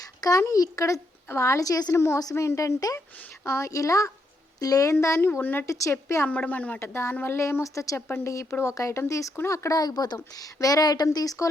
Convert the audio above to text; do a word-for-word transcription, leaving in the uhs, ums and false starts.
కానీ ఇక్కడ వాళ్ళు చేసిన మోసం ఏంటంటే ఇలా లేని దాన్ని ఉన్నట్టు చెప్పి అమ్మడం అనమాట. దానివల్ల ఏమొస్తుంది చెప్పండి? ఇప్పుడు ఒక ఐటెం తీసుకుని అక్కడే ఆగిపోతాం, వేరే ఐటెం తీసుకో.